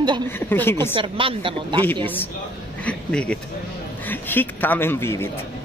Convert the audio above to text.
Vivis. Confirmandam audaciam. Vivis. Dicit. Hic tamen vivit.